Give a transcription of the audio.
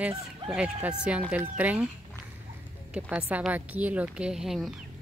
Es la estación del tren que pasaba aquí, lo que es en